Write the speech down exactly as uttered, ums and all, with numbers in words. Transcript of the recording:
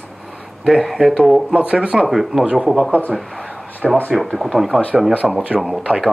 で、えーとまあ、生物学の情報爆発してますよということに関しては、皆さんもちろんもう体感。